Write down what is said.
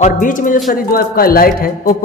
और बीच में जो सर जो आपका लाइट है वो।